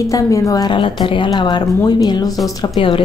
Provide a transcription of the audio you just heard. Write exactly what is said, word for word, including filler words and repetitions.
Y también me voy a dar a la tarea lavar muy bien los dos trapeadores.